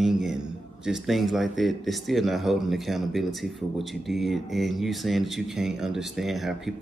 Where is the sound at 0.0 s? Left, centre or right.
Centre.